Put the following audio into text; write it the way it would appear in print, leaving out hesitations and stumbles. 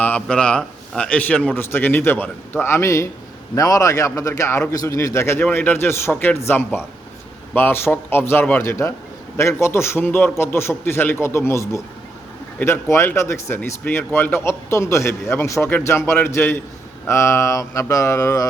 আপনারা Asian motors থেকে নিতে পারেন। তো আমি নেওয়ার আগে আপনাদেরকে আরও কিছু জিনিস দেখাই, যেমন এটার যে সকেট জাম্পার বা শক অবজারভার যেটা, দেখেন কত সুন্দর, কত শক্তিশালী, কত মজবুত। এটার কয়েলটা দেখছেন, স্প্রিংয়ের কয়েলটা অত্যন্ত হেভি, এবং সকেট জাম্পারের যেই আপনার